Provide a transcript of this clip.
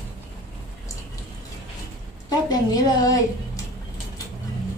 แซ่บอย่างนี้เลย